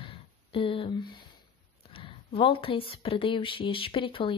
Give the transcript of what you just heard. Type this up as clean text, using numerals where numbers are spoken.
Voltem-se para Deus e a espiritualidade.